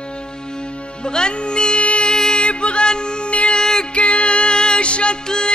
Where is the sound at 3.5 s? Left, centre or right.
Centre.